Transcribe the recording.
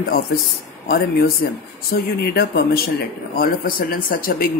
Office or a museum, so you need a permission letter. All of a sudden, such a big